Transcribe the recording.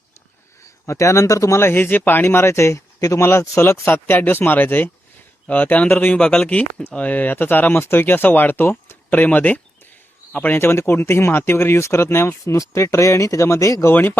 त्यानंतर तुम्हाला हे जे पाणी मारायचं आहे ते तुम्हाला सलग 7 ते 8 दिवस मारायचं आहे. त्यानंतर तुम्ही बघाल की याचा चारा मस्तपैकी असा वाढतो ट्रेमध्ये. आपण याच्यामध्ये कोणतीही माती वगैरे यूज करत नाही, नुसते ट्रे आणि त्याच्यामध्ये गहू आणि.